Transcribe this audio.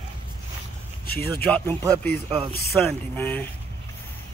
She just dropped them puppies Sunday, man.